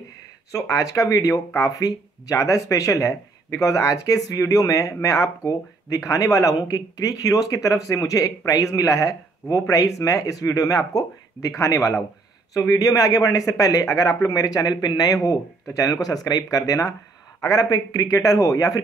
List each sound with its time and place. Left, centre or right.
0.5 s speech: left
15.1 s speech: left
18.1 s speech: left